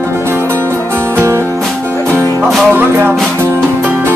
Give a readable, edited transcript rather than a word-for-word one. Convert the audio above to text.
Uh-oh, look out.